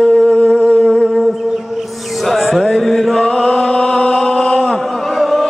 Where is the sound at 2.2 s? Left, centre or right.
Centre.